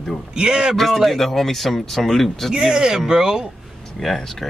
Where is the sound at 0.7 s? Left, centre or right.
Centre.